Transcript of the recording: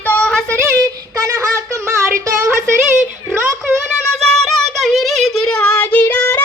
तो हसरी कन हाक मारितो हसरी, रोखून नजर गहिरी जिरहा जिरा.